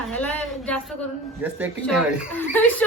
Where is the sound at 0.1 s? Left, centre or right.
Centre.